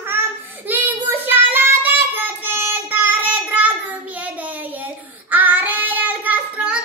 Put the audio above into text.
Ham, lingușeala de cățel, tare drag îmi e de el. Are el castron.